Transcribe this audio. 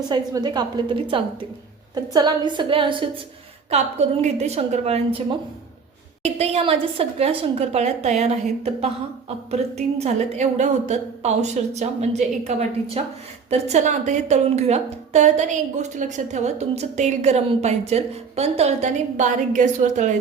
साईजमध्ये कापले तरी चालते. तर चला, मी सगळे असेच काप करून घेते शंकरपाळ्यांचे. मग इथे ह्या माझ्या सगळ्या शंकरपाळ्या तयार आहेत. तर पहा, अप्रतिम झाल्यात. एवढ्या होतात पावशरच्या, म्हणजे एका वाटीच्या. तर चला, आता हे तळून घेऊया. तळताना एक गोष्ट लक्षात ठेवा, तुमचं तेल गरम पाहिजे, पण तळताना बारीक गॅसवर तळायचं.